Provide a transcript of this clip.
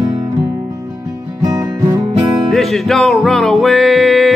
Dishes don't run away.